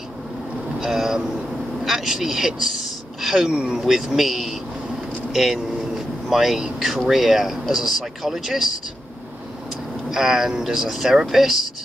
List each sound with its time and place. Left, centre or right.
0.7 s speech: centre
3.5 s speech: centre
10.1 s speech: centre